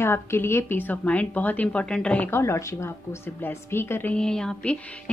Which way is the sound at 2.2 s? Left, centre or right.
Left.